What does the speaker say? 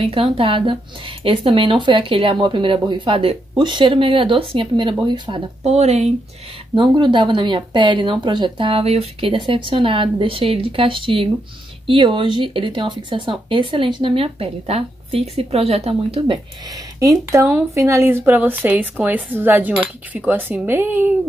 Encantada. Esse também não foi aquele amor à primeira borrifada. O cheiro me agradou sim a primeira borrifada, porém, não grudava na minha pele, não projetava e eu fiquei decepcionada, deixei ele de castigo. E hoje ele tem uma fixação excelente na minha pele, tá? Fixa e projeta muito bem. Então, finalizo pra vocês com esse usadinho aqui que ficou assim bem